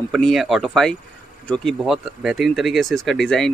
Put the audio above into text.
Company है ऑटोफाई, जो कि बहुत बेहतरीन तरीके से इसका डिज़ाइन।